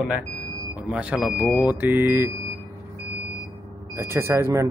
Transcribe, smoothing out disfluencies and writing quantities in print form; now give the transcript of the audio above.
है और माशाल्लाह बहुत ही अच्छे साइज़ में।